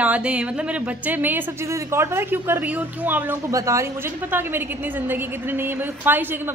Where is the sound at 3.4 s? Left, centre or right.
Right.